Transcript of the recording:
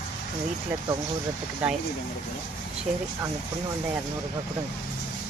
வீட்டில் தொங்க விடுறதுக்கு தான். சரி, அந்த பொண்ணு வந்தால் 200 ரூபா கொடுங்க.